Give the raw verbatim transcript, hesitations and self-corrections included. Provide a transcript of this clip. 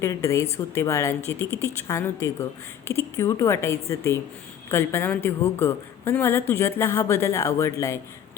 Dress होते बाळांचे, ते किती छान होते गं, किती क्यूट वाटायचं ते. कल्पना म्हणते, हो गं, पण मला तुझ्यातला हा बदल आवडला आहे.